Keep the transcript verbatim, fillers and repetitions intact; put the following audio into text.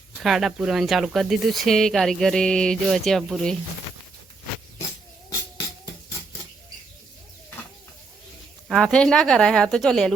ખાડા પૂરવાનું ચાલુ કરી દીધું છે કારીગરે. જો ચેવા પૂરે હાથે ના કરાય, હાથે ચો લેલું.